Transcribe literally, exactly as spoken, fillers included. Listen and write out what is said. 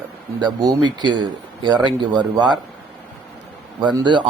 இந்த பூமிக்கு இறங்கி வருவார். வந்து.